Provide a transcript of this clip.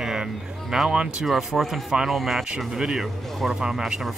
And now on to our fourth and final match of the video, quarterfinal match number